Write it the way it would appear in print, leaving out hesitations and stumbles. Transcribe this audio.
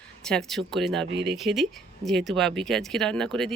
ছ্যাঁকছুক করে নামিয়ে রেখে দিই, যেহেতু বাবিকে আজকে রান্না করে দিই।